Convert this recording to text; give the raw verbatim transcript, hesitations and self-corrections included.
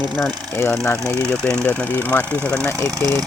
ना नाचण्याची जो पेंडी होत ना ती माती सगळं ना एक एक.